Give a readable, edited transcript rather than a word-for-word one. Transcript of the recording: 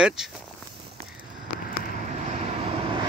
Edge.